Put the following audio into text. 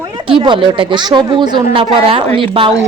কি বলে ওটাকে, সবুজ ওড়না পরা, উনি বাউল।